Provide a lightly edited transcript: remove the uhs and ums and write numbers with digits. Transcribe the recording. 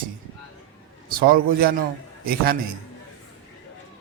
স্বর্গ যেন এখানেই।